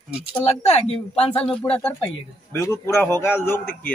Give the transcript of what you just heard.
तो लगता है कि 5 साल में पूरा कर पाइएगा? बिल्कुल पूरा होगा। लोग देखिए।